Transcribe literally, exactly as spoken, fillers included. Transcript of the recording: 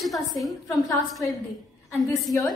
Ishita Singh from class twelve D, and this year